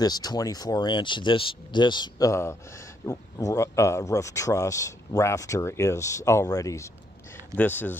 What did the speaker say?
This 24-inch, this roof truss rafter is already, this is.